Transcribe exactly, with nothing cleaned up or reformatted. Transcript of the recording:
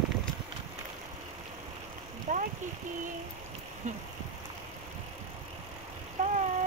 Bye, Kiki. Bye.